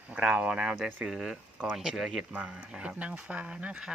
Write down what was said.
เรานะครับได้ซื้อก้อนเชื้อเห็ดมานะครับ เห็ดนางฟ้านะคะ